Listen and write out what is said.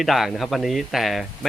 ด่างนะครับ วันนี้แต่ไม่